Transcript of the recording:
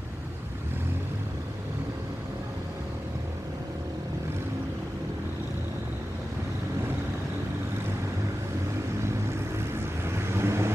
(no speech)